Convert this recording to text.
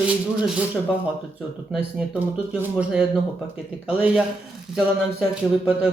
І дуже-дуже багато цього тут насіння, тому тут його можна і одного пакетика. Але я взяла на всякий випадок.